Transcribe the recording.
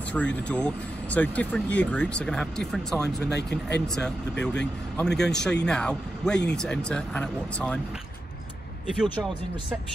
Through the door. So different year groups are going to have different times when they can enter the building. I'm going to go and show you now where you need to enter and at what time. If your child's in reception,